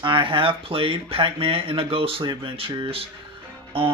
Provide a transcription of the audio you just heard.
I have played Pac-Man and the Ghostly Adventures on